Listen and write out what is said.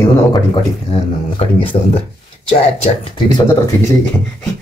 हेर्नु न हौ, cutting cutting cutting यस्तो हो नि त। Chat chat three piece भन्छ, तर थ्री पिसै।